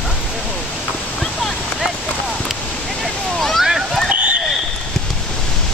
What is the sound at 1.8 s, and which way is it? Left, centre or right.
Clip-clop, centre.